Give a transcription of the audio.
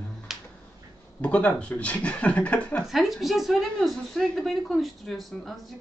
Bu kadar mı söyleyecekler hakikaten? Sen hiçbir şey söylemiyorsun. Sürekli beni konuşturuyorsun. Azıcık.